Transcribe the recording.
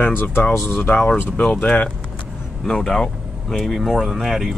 Tens of thousands of dollars to build that, no doubt. Maybe more than that even.